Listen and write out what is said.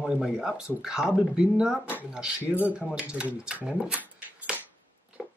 Wir mal hier ab. So Kabelbinder mit einer Schere kann man die tatsächlich trennen.